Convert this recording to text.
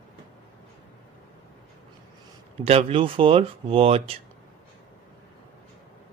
W for watch.